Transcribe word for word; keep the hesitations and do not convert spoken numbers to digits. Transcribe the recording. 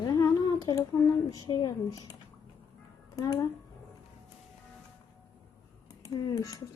Ana telefondan bir şey gelmiş. Bu ne lan? Hmm, şurada.